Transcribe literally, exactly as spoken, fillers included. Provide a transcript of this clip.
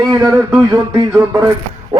ইউনিয়নের দুইজন তিনজন ধরেন।